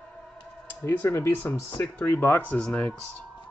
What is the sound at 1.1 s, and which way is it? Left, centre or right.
Speech, left.